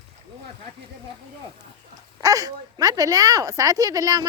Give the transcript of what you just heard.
ลงมาสาธิตจะบอกมึงด้วย มัดไปแล้ว สาธิตไปแล้ว